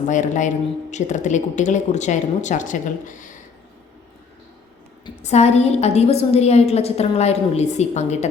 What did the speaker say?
വൈറലായിരുന്നു. ചിത്രത്തിലെ കുട്ടികളെക്കുറിച്ചായിരുന്നു ചർച്ചകൾ. സാരിയിൽ അതീവ സുന്ദരിയായിട്ടുള്ള ചിത്രങ്ങളായിരുന്നു ലിസി പങ്കിട്ടത്.